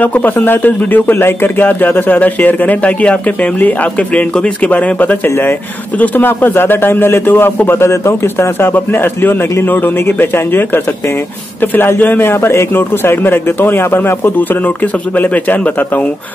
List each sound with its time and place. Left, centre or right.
0.0 s a man's voice: left
1.1 s a man's voice: left
7.9 s speech: left
8.7 s a man's voice: left
12.2 s speech: left